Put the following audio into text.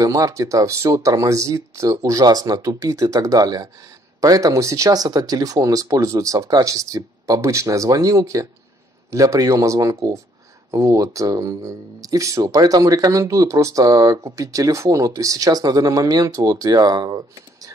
Market, все тормозит, ужасно тупит и так далее. Поэтому сейчас этот телефон используется в качестве обычной звонилки для приема звонков. Вот, и все. Поэтому рекомендую просто купить телефон. Вот сейчас на данный момент вот я